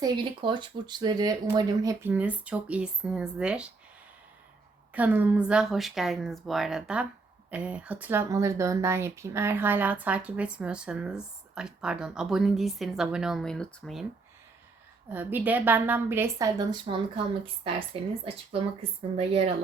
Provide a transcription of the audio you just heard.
Sevgili Koç burçları, umarım hepiniz çok iyisinizdir. Kanalımıza hoş geldiniz bu arada. Hatırlatmaları da önden yapayım. Eğer hala takip etmiyorsanız, ay pardon, abone değilseniz abone olmayı unutmayın. Bir de benden bireysel danışmanlık almak isterseniz açıklama kısmında yer alan